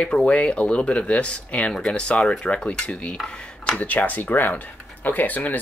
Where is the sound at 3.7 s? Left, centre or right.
Left.